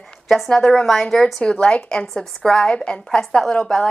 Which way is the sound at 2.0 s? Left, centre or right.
Centre.